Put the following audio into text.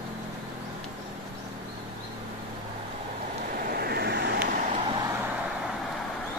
(no speech)